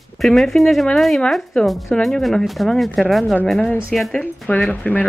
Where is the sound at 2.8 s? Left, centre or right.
Centre.